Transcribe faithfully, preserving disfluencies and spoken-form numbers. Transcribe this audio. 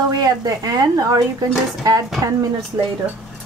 Way at the end, or you can just add ten minutes later.